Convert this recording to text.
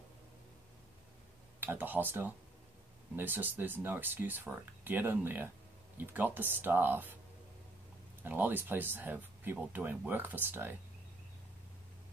At the hostel. And there's no excuse for it. Get in there. You've got the staff. And a lot of these places have people doing work for stay.